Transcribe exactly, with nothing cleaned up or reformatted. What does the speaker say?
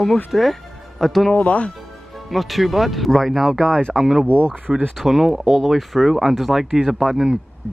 Almost there. I've done all that. Not too bad. Right now, guys, I'm gonna walk through this tunnel all the way through, and there's like these abandoned